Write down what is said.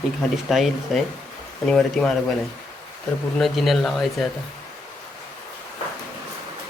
ही खाली स्टाईल्स आहे आणि वरती मार्बल आहे. तर पूर्ण जिन्याला लावायचं आहे आता.